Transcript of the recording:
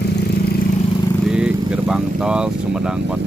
Di gerbang tol Sumedang Kota.